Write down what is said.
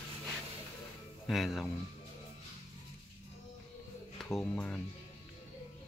Này dòng Thomann.